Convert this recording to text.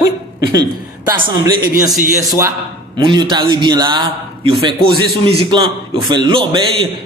Wi. Ta sanble ebyen se yè swa moun yo ta rebyen la, yo fè koze sou mizik lan, yo fè lòbèy.